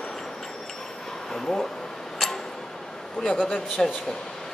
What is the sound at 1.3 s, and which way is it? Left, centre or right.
Speech, centre.